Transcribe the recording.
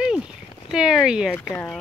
There you go.